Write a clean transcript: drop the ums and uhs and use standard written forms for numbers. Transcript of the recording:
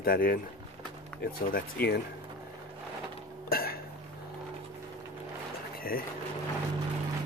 That in, and so that's in. Okay.